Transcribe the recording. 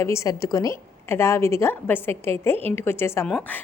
అవి సర్దుకొని యథావిధిగా బస్ ఎక్కి అయితే ఇంటికి వచ్చేసాము.